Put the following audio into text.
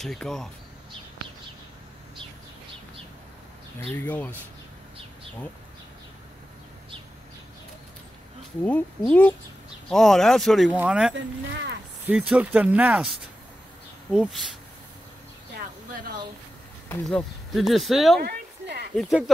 Take off. There he goes. Oh. Ooh, ooh. Oh, that's what he wanted. The nest. He took the nest. Oops. That little. He's up. Did you see him? Bird's nest. He took the